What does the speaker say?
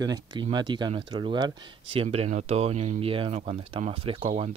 Climáticas en nuestro lugar, siempre en otoño, invierno, cuando está más fresco aguanta.